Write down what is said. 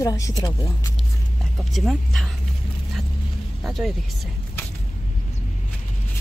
하시더라고요. 아깝지만 다 따줘야 되겠어요.